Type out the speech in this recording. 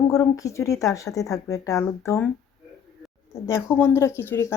গরম খিচুড়ি, তার সাথে থাকবে একটা আলুর দম। তো দেখো বন্ধুরা, খিচুড়ি।